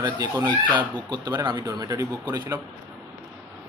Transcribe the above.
যে কোনো ইচ্ছা বুক করতে পারেন। আমি ডরমেটরি বুক করেছিলাম।